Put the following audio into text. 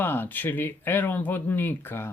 czyli erą wodnika.